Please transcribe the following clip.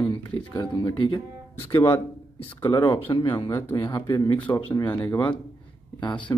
Increase कर दूंगा, ठीक है। उसके बाद इस कलर ऑप्शन में आऊँगा तो यहाँ पे मिक्स ऑप्शन में आने के बाद यहाँ से।